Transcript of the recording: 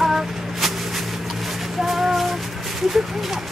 So we could bring that.